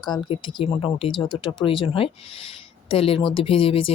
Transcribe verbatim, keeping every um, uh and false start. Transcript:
কালকে থেকে মোটামুটি যতটা প্রয়োজন হয় তেলের মধ্যে ভেজে ভেজে।